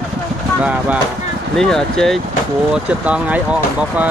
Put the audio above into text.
បាទបាទនេះចេកព្រោះចិត្តដល់ថ្ងៃអកអំបុក។